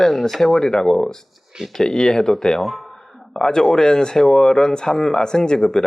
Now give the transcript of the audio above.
오랜 세월이라고 이렇게 이해해도 돼요. 아주 오랜 세월은 3아승지급이라.